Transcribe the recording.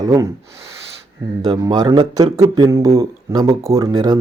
இந்த மரணத்திற்கு பின்பு நமக்கு ஒரு நிரந்தர.